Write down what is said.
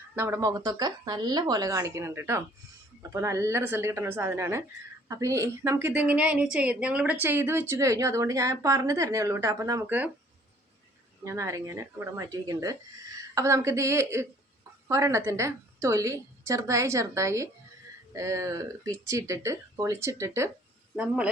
നമ്മുടെ മുഖത്തൊക്കെ നല്ല പോലെ കാണിക്കുന്നുണ്ട് കേട്ടോ. അപ്പോൾ നല്ല റിസൾട്ട് കിട്ടുന്ന സാധനമാണ്. അപ്പോൾ ഇനി നമുക്കിതെങ്ങനെയാണ് ഇനി ഞങ്ങളിവിടെ ചെയ്ത് വെച്ച് കഴിഞ്ഞു, അതുകൊണ്ട് ഞാൻ പറഞ്ഞു തരണേ ഉള്ളൂ കേട്ടോ. അപ്പോൾ നമുക്ക് ഞാൻ നാരങ്ങേനെ ഇവിടെ മാറ്റി വയ്ക്കുന്നുണ്ട്. അപ്പോൾ നമുക്കിത് ഈ ഒരെണ്ണത്തിന്റെ തൊലി ചെറുതായി ചെറുതായി പിച്ചിട്ടിട്ട് പൊളിച്ചിട്ടിട്ട് നമ്മൾ.